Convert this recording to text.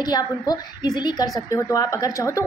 कि आप उनको ईजिली कर सकते हो। तो आप अगर चाहो तो।